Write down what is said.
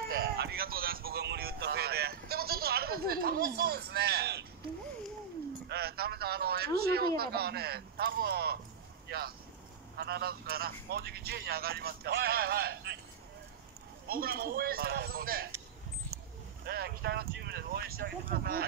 ありがとうございます。僕が無理言ったせいで。でもちょっとあれですね、楽しそうですね。楽しい。FC 大阪はね、多分いや必ずかな、もうじき J に上がりますから。はいはいはい。僕らも応援してますんで。期待のチームで応援してあげてください。